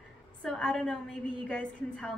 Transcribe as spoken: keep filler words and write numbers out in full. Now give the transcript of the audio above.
So I don't know, maybe you guys can tell.